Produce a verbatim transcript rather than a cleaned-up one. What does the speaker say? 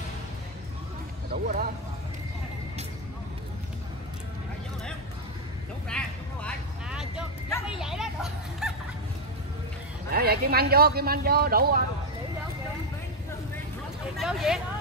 Đủ rồi đó. Chút ra, chút ra. À, chút, nó bị vậy đó. Để vậy Kim Anh vô, Kim Anh vô, đủ rồi. Vô Việt.